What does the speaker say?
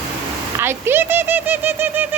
I T T T T T T T.